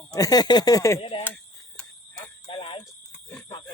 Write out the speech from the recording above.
แดง หลายๆ